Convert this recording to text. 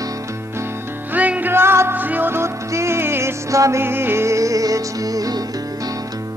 Ringraziu tutti st'amici.